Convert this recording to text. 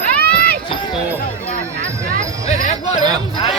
10 โต